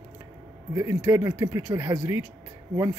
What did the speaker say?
The internal temperature has reached 1.